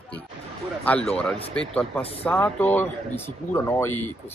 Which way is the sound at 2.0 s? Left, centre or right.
Left.